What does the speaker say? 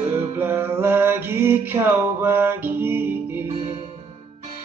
Sebelah lagi kau bagi.